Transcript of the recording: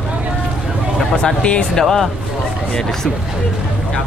Dapat sate sedap lah. Ni ada sup.